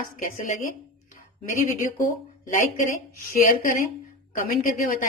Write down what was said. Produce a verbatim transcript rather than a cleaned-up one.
कैसे लगे। मेरी वीडियो को लाइक करें, शेयर करें, कमेंट करके बताएं।